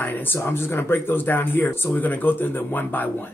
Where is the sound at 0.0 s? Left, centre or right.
Left.